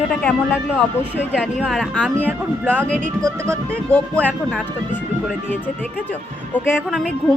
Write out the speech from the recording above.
ভিডিওটা কেমন লাগলো অবশ্যই জানিও। আর আমি এখন ব্লগ এডিট করতে করতে গোপু এখন নাচ করতে শুরু করে দিয়েছে, দেখেছো? ওকে এখন আমি ঘুম।